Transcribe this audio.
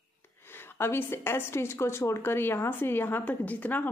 अब इस as stitch को छोड़कर यहाँ से यहाँ तक जितना।